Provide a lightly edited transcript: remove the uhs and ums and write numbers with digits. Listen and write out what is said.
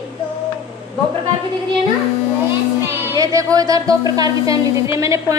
दो प्रकार की दिख रही है ना? ये देखो इधर दो प्रकार की फैमिली दिख रही है। मैंने।